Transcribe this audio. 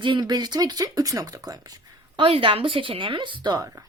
Belirtmek için 3 nokta koymuş. O yüzden bu seçeneğimiz doğru.